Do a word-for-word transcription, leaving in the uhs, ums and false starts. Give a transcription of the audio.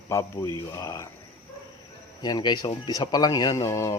Baboy. Ah. Yan guys, so umpisa pa lang yan. Oh.